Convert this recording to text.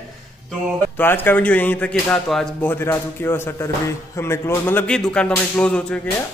तो आज का वीडियो यहीं तक ही था। तो आज बहुत ही रात चुकी है और शटर भी हमने क्लोज, मतलब कि दुकान तो हमें क्लोज हो चुकी है।